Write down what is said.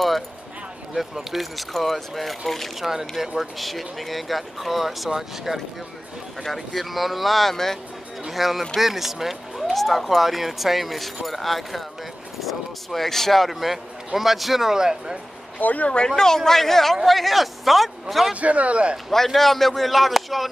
Left my business cards, man. Folks are trying to network and shit, nigga ain't got the card, so I just gotta give them. I gotta get them on the line, man. We handling business, man. Star Quality Entertainment for the icon, man. Solo Swag, shout it, man. Where my general at, man? Oh, you already know I'm right here. I'm right here, son. Where my general at? Right now, man, we in live in Charlotte.